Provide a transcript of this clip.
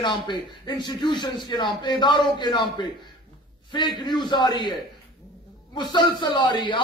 नाम पे, इंस्टीट्यूशंस के नाम पे, इदारों के नाम पे फेक न्यूज आ रही है, मुसलसल आ रही है।